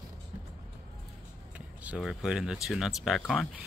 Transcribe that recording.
Okay, so we're putting the two nuts back on.